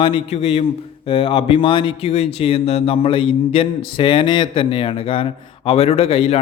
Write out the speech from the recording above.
ബഹുമാനിക്കുകയും അഭിമാനിക്കുകയും ചെയ്യുന്നത് നമ്മളെ ഇന്ത്യൻ സേനയെ തന്നെയാണ്. കാരണം അവരുടെ കയ്യിലാണ്.